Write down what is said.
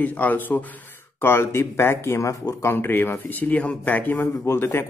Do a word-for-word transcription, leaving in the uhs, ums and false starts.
Is also called the back E M F और counter E M F, इसीलिए हम back E M F भी बोल देते हैं।